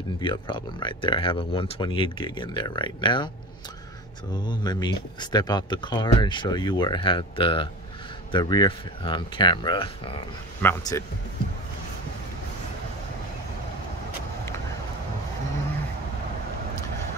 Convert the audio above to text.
Shouldn't be a problem right there. I have a 128 gig in there right now. So let me step out the car and show you where I have the rear camera mounted.